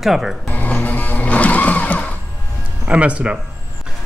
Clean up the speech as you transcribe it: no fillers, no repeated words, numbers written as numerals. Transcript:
Cover. I messed it up.